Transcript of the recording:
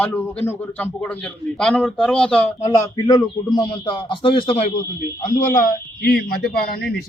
వాళ్ళు ఒకరినొకరు చంపుకోవడం జరుగుతుంది. దాని తర్వాత మళ్ళా పిల్లలు, కుటుంబం అంతా అస్తవ్యస్తం అయిపోతుంది. అందువల్ల ఈ మద్యపానాన్ని.